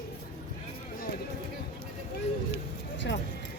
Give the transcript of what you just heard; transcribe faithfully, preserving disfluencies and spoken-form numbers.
চ।